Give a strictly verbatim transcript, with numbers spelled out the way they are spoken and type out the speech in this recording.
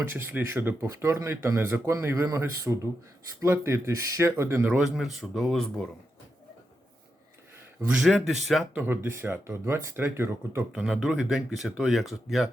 Числі щодо повторної та незаконної вимоги суду сплатити ще один розмір судового збору. Вже десятого десятого двадцять третього року, тобто на другий день після того, як я